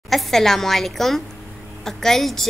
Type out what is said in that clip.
अस्सलामुअलैकुम। अकल।